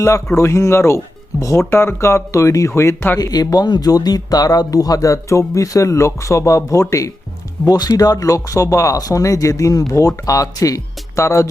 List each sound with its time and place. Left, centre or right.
0.0 s speech: left
3.2 s speech: left